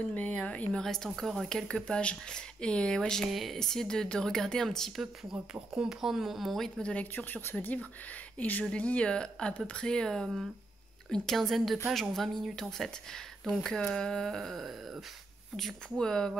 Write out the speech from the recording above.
Mais il me reste encore quelques pages. Et ouais, j'ai essayé de regarder un petit peu pour comprendre mon rythme de lecture sur ce livre. Et je lis à peu près une quinzaine de pages en 20 minutes en fait. Donc du coup, voilà.